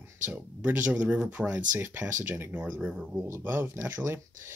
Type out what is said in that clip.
So bridges over the river provide safe passage and ignore the river rules above, naturally.